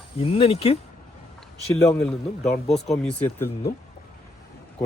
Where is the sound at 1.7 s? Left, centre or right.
Centre.